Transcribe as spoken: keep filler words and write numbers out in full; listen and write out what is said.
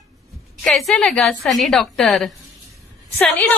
कैसे लगा सनी डॉक्टर? सनी.